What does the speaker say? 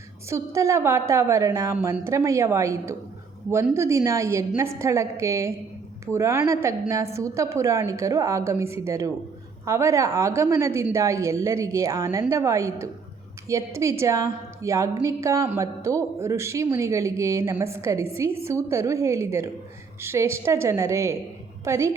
ಸುತ್ತಲ ವಾತಾವರಣ ಮಂತ್ರಮಯವಾಯಿತು. ಒಂದು ದಿನ ಯಜ್ಞಸ್ಥಳಕ್ಕೆ ಪುರಾಣತಜ್ಞ ಸೂತಪುರಾಣಿಕರು ಆಗಮಿಸಿದರು. ಅವರ ಆಗಮನದಿಂದ ಎಲ್ಲರಿಗೆ ಆನಂದವಾಯಿತು. ಯತ್ವಿಜ, ಯಾಜ್ಞಿಕ ಮತ್ತು ಋಷಿ ಮುನಿಗಳಿಗೆ ನಮಸ್ಕರಿಸಿ ಸೂತರು ಹೇಳಿದರು: ಶ್ರೇಷ್ಠ ಜನರೇ!